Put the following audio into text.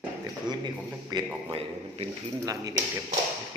แต่พื้นนี่ผมต้องเปลี่ยนออกใหม่เลยมันเป็นพื้นลามิเนตครับ